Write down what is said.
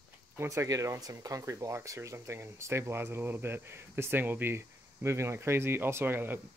Once I get it on some concrete blocks or something and stabilize it a little bit, this thing will be moving like crazy. Also, I gotta